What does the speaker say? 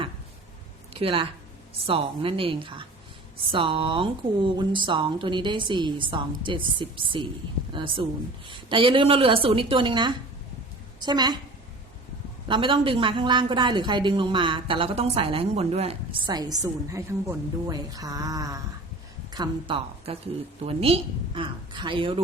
คืออะไร2นั่นเองค่ะ2คูณ2ตัวนี้ได้4 2 7 14 0แต่อย่าลืมเราเหลือ0อีกตัวหนึ่งนะ ใช่ไหม เราไม่ต้องดึงมาข้างล่างก็ได้หรือใครดึงลงมา แต่เราก็ต้องใส่อะไรข้างบนด้วย ใส่0ให้ข้างบนด้วยค่ะคำตอบก็คือตัวนี้อ้าวใครรู้